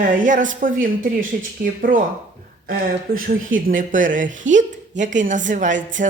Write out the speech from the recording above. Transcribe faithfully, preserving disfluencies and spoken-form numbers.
Я розповім трішечки про е, пішохідний перехід, який називається.